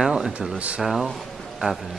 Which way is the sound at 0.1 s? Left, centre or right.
Centre.